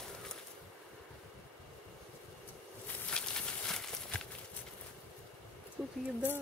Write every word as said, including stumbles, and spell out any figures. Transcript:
Тут еда.